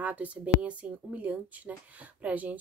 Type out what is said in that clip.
Isso é bem, assim, humilhante, né, pra gente.